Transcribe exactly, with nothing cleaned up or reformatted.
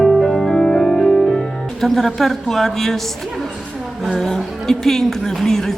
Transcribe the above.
Ten repertuar jest i piękny w liryce.